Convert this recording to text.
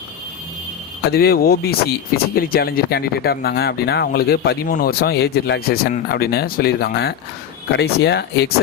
அதுவே OBC physically challenge கேண்டிடேட்டாக இருந்தாங்க அப்படின்னா அவங்களுக்கு 13 வருஷம் ஏஜ் ரிலாக்ஸேஷன் அப்படின்னு சொல்லியிருக்காங்க. கடைசியாக எக்ஸ்.